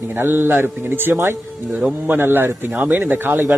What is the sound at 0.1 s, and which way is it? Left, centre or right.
Speech, right.